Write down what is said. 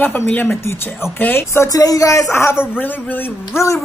La familia metiche, okay? So today, you guys, I have a really, really, really,